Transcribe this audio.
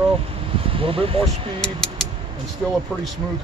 A little bit more speed, and still a pretty smooth